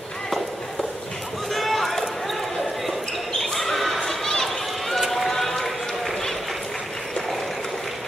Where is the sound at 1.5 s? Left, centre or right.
Centre.